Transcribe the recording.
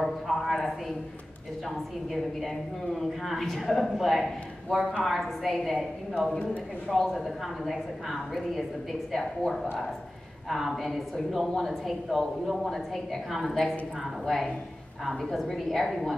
Worked hard. I see Ms. Jones, he's giving me that kind of, but work hard to say that, you know, using controls as a common lexicon really is a big step forward for us. And so you don't want to take that common lexicon away, because really everyone